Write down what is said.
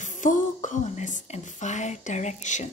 Four corners and five directions.